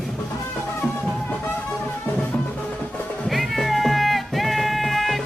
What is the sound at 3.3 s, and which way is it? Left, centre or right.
Cat, centre.